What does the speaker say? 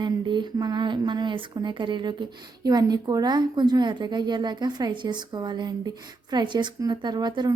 అండి. మనం వేసుకునే కర్రీలోకి ఇవన్నీ కూడా కొంచెం ఎర్రగా అయ్యేలాగా ఫ్రై చేసుకోవాలి అండి. ఫ్రై చేసుకున్న తర్వాత.